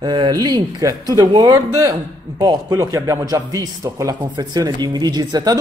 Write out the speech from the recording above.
Link to the World, un po' quello che abbiamo già visto con la confezione di Umidigi Z2.